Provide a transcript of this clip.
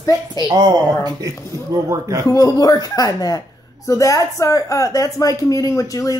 Spit take. Oh, okay. We'll work on it. We'll work on that. So that's my commuting with Julie.